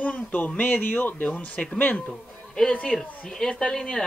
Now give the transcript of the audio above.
Punto medio de un segmento. Es decir, si esta línea de